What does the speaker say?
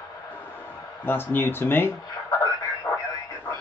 That's new to me.